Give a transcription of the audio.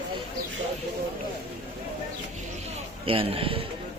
Yan.